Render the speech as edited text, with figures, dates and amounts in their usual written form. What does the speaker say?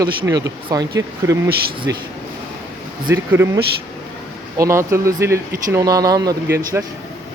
Çalışmıyordu sanki. Kırılmış zil. Zil kırılmış. Onartılı zil için onağını anladım gençler.